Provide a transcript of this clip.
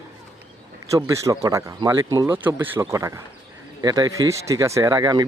24 লক্ষ টাকা, মালিক মূল্য 24 লক্ষ টাকা, এটাই ফিস, ঠিক আছে। এর আগে আমি